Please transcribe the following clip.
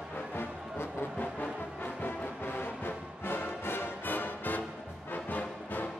(no speech)